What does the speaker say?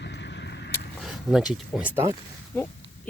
Значить, ось так. Ну,